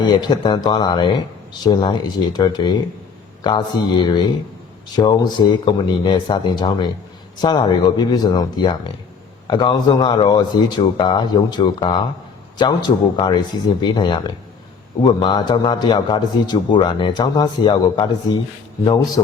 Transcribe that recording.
ရဲ့ဖြတ်သန်းသွားလာတဲ့ယာဉ်လိုင်းအရေအတွက်တွေကားစီးရေတွေရုံးဈေးကုမ္ပဏီနဲ့စာသင်ကျောင်းတွေစတာတွေကိုပြည့်ပြည့်စုံစုံသိရမယ်။အကောင်းဆုံးကတော့ဈေးကြိုကားရုံးကြိုကားကျောင်းကြိုပို့ကားတွေစီစဉ်ပေးနိုင်ရမယ်။ဥပမာကျောင်းသားတစ်ယောက်ကားတစ်စီးကြိုပို့တာနဲ့ကျောင်းသား10ယောက်ကိုကားတစ်စီးနှုံးဆို။